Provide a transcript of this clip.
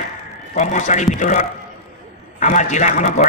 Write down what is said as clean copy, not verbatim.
কৰ্মচাৰীৰ ভিতৰত আমাৰ জিলাখনৰ।